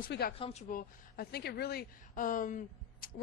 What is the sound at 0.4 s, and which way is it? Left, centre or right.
Speech, left.